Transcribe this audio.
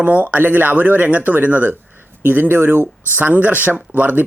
അല്ലെങ്കിൽ അവരോ രംഗത്ത് വരുന്നത് ഇതിന്റെ ഒരു സംഘർഷം.